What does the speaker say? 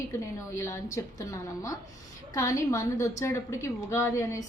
మీకు నేను ఇలా అని చెప్తున్నానమ్మా. కానీ మనది వచ్చేటప్పటికి ఉగాది అనేసి.